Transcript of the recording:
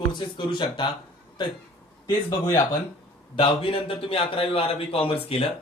Courses करू शकता, तर तेच बघूया आपण. 10वी नंतर तुम्ही 11वी 12वी कॉमर्स केलं.